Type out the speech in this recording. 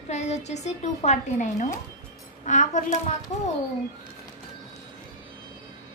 Price వచ్చేసి 249. ఆఫర్లో మాకు.